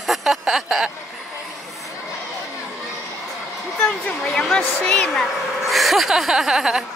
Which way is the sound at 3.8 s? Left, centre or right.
Centre.